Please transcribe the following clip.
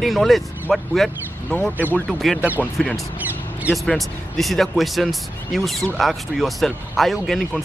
Knowledge, but we are not able to get the confidence. Yes friends, this is the questions you should ask to yourself. Are you gaining confidence?